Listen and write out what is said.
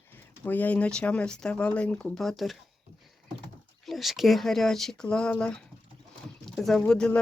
Бо я й ночами вставала, інкубатор, пляшки гарячі клала, заводила.